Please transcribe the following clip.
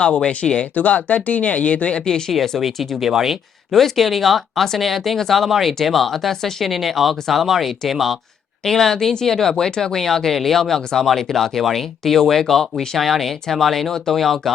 ဖို့ပဲရှိတယ်။သူကသတ္တိနဲ့အရည်အသွေးအပြည့်ရှိတယ်ဆိုပြီးချီးကျူးခဲ့ပါတယ်။ Lewis Skelly ကအာဆင်နယ်အသင်းကစားသမားတွေထဲမှာအသက်18နှစ်နဲ့အောက်ကစားသမားတွေထဲမှာအင်္ဂလန်အသင်းကြီးအတွက်ပွဲထွက်ခွင့်ရခဲ့တဲ့၄ယောက်မြောက်ကစားသမားလေးဖြစ်လာခဲ့ပါတယ်။တီယိုဝဲကဝီရှာယာနဲ့ချမ်ဘာလင်တို့၃ယောက်က